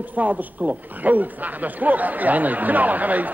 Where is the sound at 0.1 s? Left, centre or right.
Right.